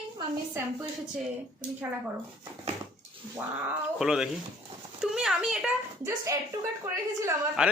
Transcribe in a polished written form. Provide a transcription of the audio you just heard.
মাম্মির shampoo এসেছে, তুমি খেলা করো। ওয়াও। খোলো দেখি। তুমি, আমি এটা just add to cart করে রেখেছিলাম। আরে।